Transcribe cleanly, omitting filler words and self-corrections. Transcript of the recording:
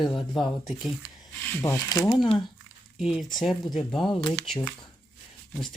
Два отакі батона, і це буде баличок. Ось.